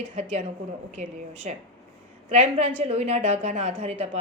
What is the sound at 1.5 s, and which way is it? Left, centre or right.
Speech, right.